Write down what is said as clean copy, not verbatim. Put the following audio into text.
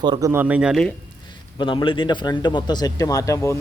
Work എന്ന് പറഞ്ഞു കഴിഞ്ഞാൽ ഇപ്പോൾ നമ്മളിതിന്റെ ഫ്രണ്ട് മൊത്തം സെറ്റ് മാറ്റാൻ പോകുന്നു.